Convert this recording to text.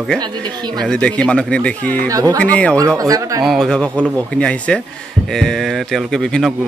আজি দেখি মানুহখিনি দেখি বহুখিনি অভিভাৱকসকলো বহুখিনি আহিছে। তেওঁলোকে বিভিন্ন।